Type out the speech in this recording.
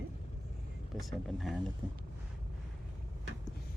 ไปใส่ปัญหาเลยติ